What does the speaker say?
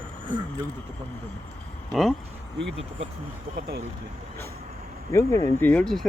여기도 똑같은데 뭐. 어? 여기도 똑같다 그러지. 여기는 이제 12시.